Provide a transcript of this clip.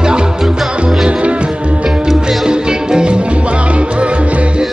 Got to come and tell the whole wide world, yeah.